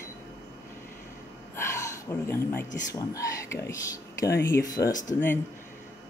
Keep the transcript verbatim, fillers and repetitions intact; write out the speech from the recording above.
What are we going to make this one? Go, go here first and then